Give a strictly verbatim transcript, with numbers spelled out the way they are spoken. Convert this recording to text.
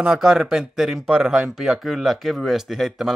Carpenterin parhaimpia kyllä kevyesti heittämällä.